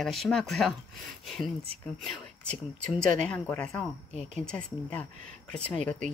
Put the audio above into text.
심하고요. 얘는 지금 좀 전에 한 거라서 예, 괜찮습니다. 그렇지만 이것도.